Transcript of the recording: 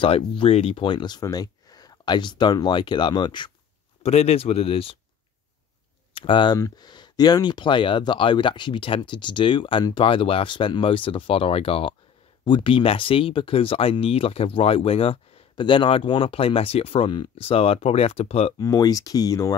Like, really pointless for me. I just don't like it that much. But it is what it is. The only player that I would actually be tempted to do, and by the way, I've spent most of the fodder I got, would be Messi, because I need like a right winger. But then I'd want to play Messi up front, so I'd probably have to put Moise Kean or